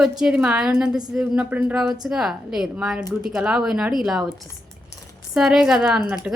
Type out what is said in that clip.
వచ్చేది మా ఆయన ఉన్నంత ఉన్నప్పుడు రావచ్చుగా, లేదు మా ఆయన డ్యూటీకి అలా పోయినాడు, ఇలా వచ్చేసింది. సరే కదా అన్నట్టుగా.